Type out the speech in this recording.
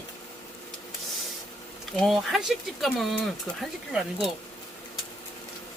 한식집 가면 그 한식집 아니고.